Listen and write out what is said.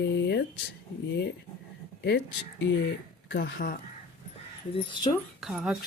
H A H A ಕಹ. ಇದಿಷ್ಟು ಕಹ.